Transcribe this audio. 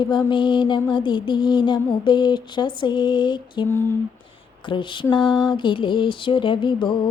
ഏവമേനമതിദീനമുപേക്ഷസേ Kim കൃഷ്ണാഖിലേശ്വര വിഭോ.